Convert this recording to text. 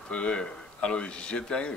Entonces, a los 17 años.